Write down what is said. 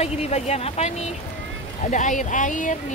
Lagi di bagian apa nih? Ada air-air nih.